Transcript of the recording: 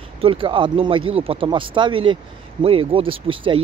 Только одну могилу потом оставили. Мы годы спустя.